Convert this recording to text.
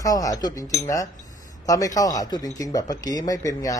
เข้าหาจุดจริง ๆ นะ ถ้าไม่เข้าหาจุดจริง ๆ แบบเมื่อกี้ไม่เป็นงาน